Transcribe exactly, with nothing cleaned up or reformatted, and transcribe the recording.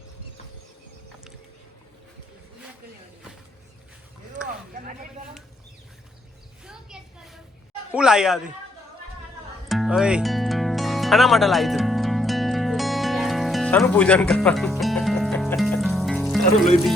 હું લાવી આવી? ઓય, આના માટે લાવી તું? શાનું પૂજન કરવાનું? આનું લોહી પી.